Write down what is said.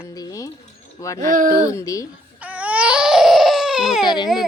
ఉంది, 102 ఉంది, 102.